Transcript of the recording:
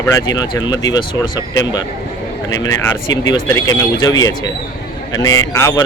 છાબડાજીનો જન્મદિવસ 16 સપ્ટેમ્બર અને એમને આરસીએમ દિવસ તરીકે અમે ઉજવીએ છીએ. અને આ વર્ષ.